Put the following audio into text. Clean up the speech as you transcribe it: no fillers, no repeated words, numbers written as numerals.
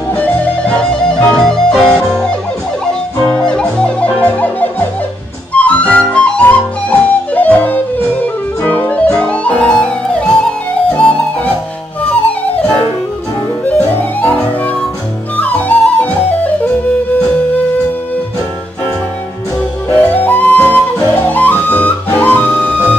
(no speech)